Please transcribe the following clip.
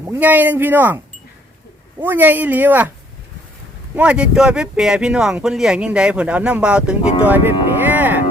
บักใหญ่นึงพี่น้อง โอ้ใหญ่อีหลีว่ะ ง้อจะจอยไปแปะพี่น้องเพิ่นเลี้ยงยังไงเพิ่นเอาน้ำเบาตึงจะจอยไปแปะ